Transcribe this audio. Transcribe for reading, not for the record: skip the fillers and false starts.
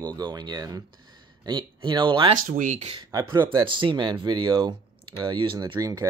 Going in. And, you know, last week I put up that Seaman video using the Dreamcast.